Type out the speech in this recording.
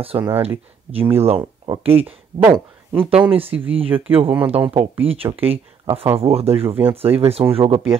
Nazionale de Milão, ok? Bom, então nesse vídeo aqui eu vou mandar um palpite, ok? A favor da Juventus aí, vai ser um jogo apertado.